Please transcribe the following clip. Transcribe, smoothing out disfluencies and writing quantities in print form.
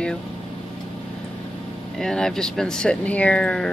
And I've just been sitting here.